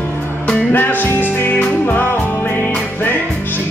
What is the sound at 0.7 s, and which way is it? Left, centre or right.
Music, left.